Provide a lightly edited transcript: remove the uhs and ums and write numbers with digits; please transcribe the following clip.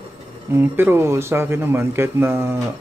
Pero sa akin naman, kahit na